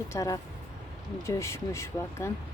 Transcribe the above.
Taraf coşmuş bakın.